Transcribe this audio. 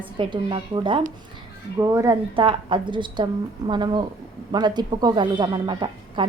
పెట్టున్నా కూడా గోరంత అదృష్టం మనము తిప్పుకోగలుగుతాం అనమాట. కానీ.